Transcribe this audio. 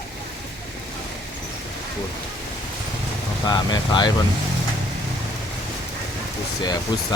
พู้น พ่อค้าแม่ขายเพิ่น ผู้แส่ผู้ส